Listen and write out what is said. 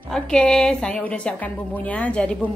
Oke, saya udah siapkan bumbunya. Jadi bumbu